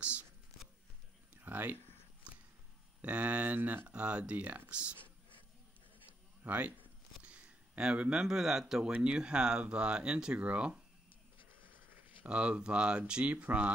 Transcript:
Right? Then dx. Right? And remember that when you have integral of g prime.